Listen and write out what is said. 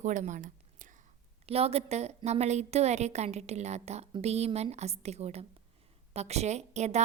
കൂടമാണ്. ലോകത്ത് നമ്മൾ ഇതുവരെ കണ്ടിട്ടില്ലാത്ത ഭീമൻ അസ്ഥികൂടം. പക്ഷേ.